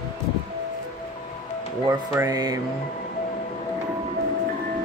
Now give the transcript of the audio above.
Warframe.